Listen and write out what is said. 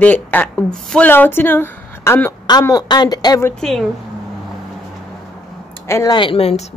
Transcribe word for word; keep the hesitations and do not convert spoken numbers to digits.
They uh, full out, you know, I'm, I'm and everything. Enlightenment.